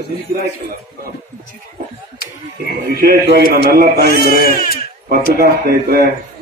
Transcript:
ವಿಶೇಷವಾಗಿ ನನ್ನೆಲ್ಲ ತಾಯಿಂದ್ರೆ, ಪತ್ರಿಕಾ ಸ್ನೇಹಿತರೆ.